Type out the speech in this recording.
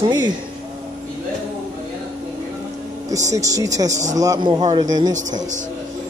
Me, the 6G test is a lot more harder than this test.